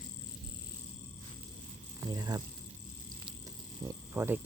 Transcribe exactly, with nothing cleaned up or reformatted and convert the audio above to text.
นี่นะครับ นี่พอได้